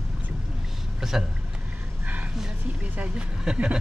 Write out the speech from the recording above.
Kesel? Enggak sih, biasa aja.